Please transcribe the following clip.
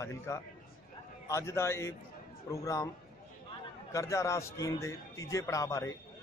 فاضلکا۔ اج دا ایہہ پروگرام قرضہ راحت سکیم دے تیجے پڑاء بارے۔